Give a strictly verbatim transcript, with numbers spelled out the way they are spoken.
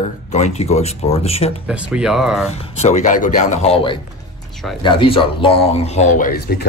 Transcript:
Going to go explore the ship. Yes, we are. So we gotta go down the hallway. That's right. Now, these are long hallways because